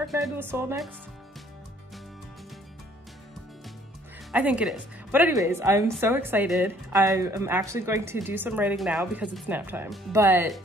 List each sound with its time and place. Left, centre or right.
0.1 s a woman's voice: centre
4.3 s a woman's voice: centre